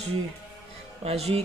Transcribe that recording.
Jus, waaw, jus.